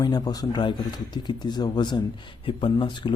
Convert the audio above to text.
महिन्यापासून ट्राय करत होती की तिचं वजन हे 50 किलो.